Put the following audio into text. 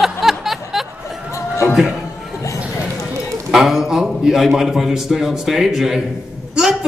Okay. You mind if I just stay on stage? Let the